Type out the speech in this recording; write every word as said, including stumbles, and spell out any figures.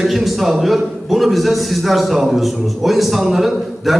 Kim sağlıyor? Bunu bize sizler sağlıyorsunuz. O insanların